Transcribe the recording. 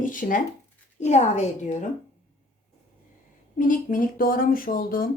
İçine ilave ediyorum. Minik minik doğramış olduğum.